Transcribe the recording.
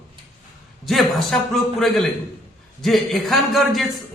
যে ভাষা প্রয়োগ করে গেলেন, যে এখানকার যে